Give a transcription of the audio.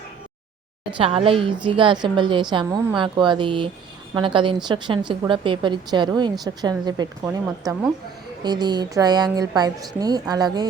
చాలా ఈజీగా అసెంబుల్ చేసాము. మనకు అది ఇన్స్ట్రక్షన్స్ కూడా పేపర్ ఇచ్చారు. ఇన్స్ట్రక్షన్స్ పెట్టుకొని మొత్తము ఇది ట్రయాంగిల్ పైప్స్ని అలాగే.